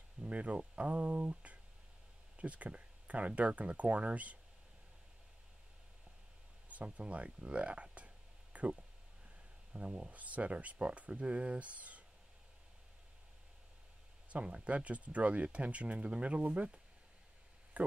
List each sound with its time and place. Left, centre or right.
0.2 s speech: right
6.7 s speech: right
14.3 s speech: right